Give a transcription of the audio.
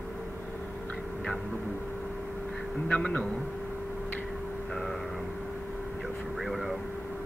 Yo, for real though.